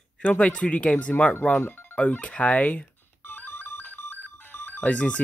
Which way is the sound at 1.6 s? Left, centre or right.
Left.